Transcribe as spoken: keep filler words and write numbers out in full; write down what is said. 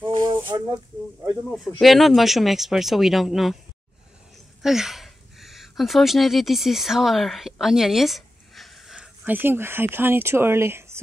Oh well, I'm not. I don't know for sure. We are not mushroom experts, so we don't know. Okay. Unfortunately, this is how our onion is. I think I planted too early. So.